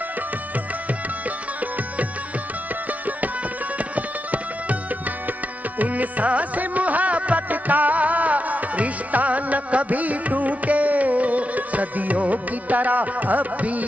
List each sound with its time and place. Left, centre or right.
3.7 s music: right
5.8 s music: right